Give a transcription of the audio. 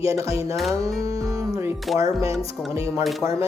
Na kayo ng requirements, kung ano yung mga requirements.